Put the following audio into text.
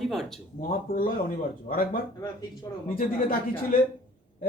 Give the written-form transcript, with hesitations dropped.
অনিবার্য। মহাপ্রলয় অনিবার্য। আর একবার নিচের দিকে তাকিয়েছিলে।